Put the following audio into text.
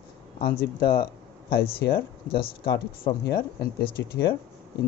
Unzip the files here, just cut it from here and paste it here in